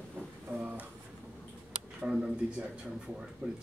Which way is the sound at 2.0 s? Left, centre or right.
Centre.